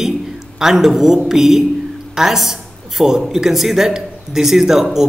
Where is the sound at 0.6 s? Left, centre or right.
Centre.